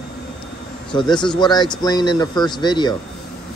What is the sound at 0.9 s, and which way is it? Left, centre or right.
Speech, centre.